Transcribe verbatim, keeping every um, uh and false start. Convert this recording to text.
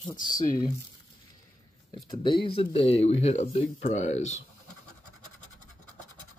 Let's see if today's the day we hit a big prize.